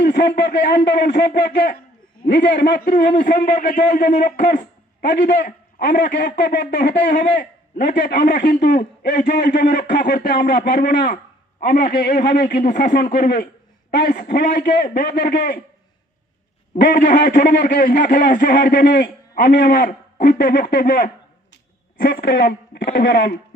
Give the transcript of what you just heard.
সম্পর্কে, আন্দোলন সম্পর্কে, নিজের মাতৃভূমি সম্পর্কে, জল জমি রক্ষার তাগিদে আমরাকে ঐক্যবদ্ধ হতেই হবে, নচেত আমরা কিন্তু এই জল জমি রক্ষা করতে আমরা পারবো না। আমরাকে এইভাবেই কিন্তু শাসন করবে। তাই সবাইকে, বড়দেরকে বড় জোহার, ছোটদেরকে ইহা ক্লাস জোহার জানিয়ে আমি আমার ক্ষুদ্র বক্তব্য শেষ করলাম। জয় বরাম।